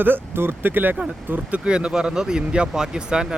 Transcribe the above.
അത് തുർത്തുക്കിലേക്കാണ്. തുർത്തുക്ക് എന്ന് പറയുന്നത് ഇന്ത്യ പാകിസ്ഥാൻ